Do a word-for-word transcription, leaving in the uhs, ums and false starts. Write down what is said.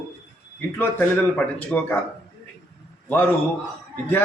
ఇంట్లో తల్లిదండ్రులు పట్టించుకోక వారు విద్యా.